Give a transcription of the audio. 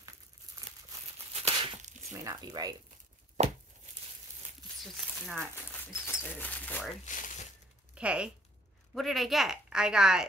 This may not be right. It's just not, it's just a board. Okay. What did I get? I got